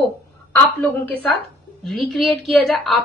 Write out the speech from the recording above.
आप लोगों के साथ रिक्रिएट किया जाए। आप।